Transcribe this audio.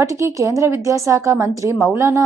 ఇప్పటికీ కేంద్ర విద్యాశాఖ మంత్రి మౌలానా.